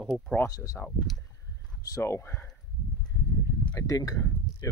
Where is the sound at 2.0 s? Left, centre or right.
Left.